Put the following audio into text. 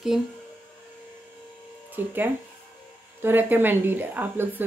Skin, ठीक है। तो रिकमेंडेड है, आप लोग।